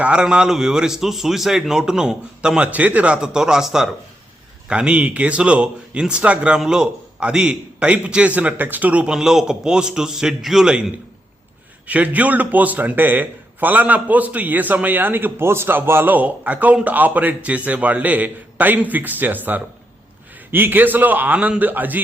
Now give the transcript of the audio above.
కారణాలు వివరిస్తూ సూసైడ్ నోటును తమ చేతి రాతతో రాస్తారు. కానీ ఈ కేసులో ఇన్స్టాగ్రామ్లో అది టైప్ చేసిన టెక్స్ట్ రూపంలో ఒక పోస్ట్ షెడ్యూల్ అయింది. షెడ్యూల్డ్ పోస్ట్ అంటే ఫలానా పోస్ట్ ఏ సమయానికి పోస్ట్ అవ్వాలో అకౌంట్ ఆపరేట్ చేసే వాళ్లే టైం ఫిక్స్ చేస్తారు. ఈ కేసులో ఆనంద్ అజీ.